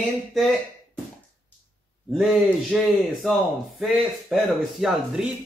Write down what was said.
Le jeux sont faits, spero che sia al dritto.